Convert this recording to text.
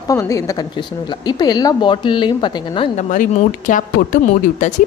அப்போ வந்து எந்த கன்ஃபியூஷனும் இல்லை. இப்போ எல்லா பாட்டில்லையும் பார்த்தீங்கன்னா இந்த மாதிரி கேப் போட்டு மூடி விட்டாச்சு.